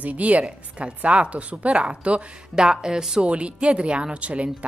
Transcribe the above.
Dire, scalzato, superato da Soli di Adriano Celentano.